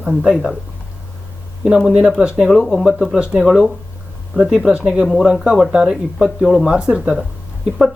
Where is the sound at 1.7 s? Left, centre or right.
Centre.